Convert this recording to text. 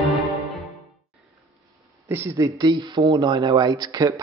This is the D4908 Kirkpatrick.